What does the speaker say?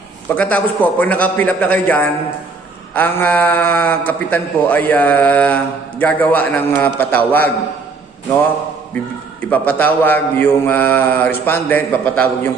Pagkatapos po, pag naka-fill up na kayo dyan, ang kapitan po ay gagawa ng patawag, no? Ipapatawag yung respondent, ipapatawag yung